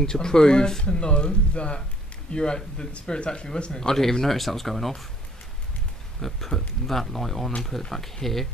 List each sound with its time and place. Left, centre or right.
0.0 s speech: centre
3.9 s speech: centre
6.2 s speech: centre